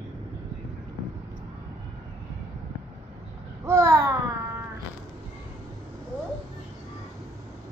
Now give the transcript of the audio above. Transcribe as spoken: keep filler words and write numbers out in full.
Wah.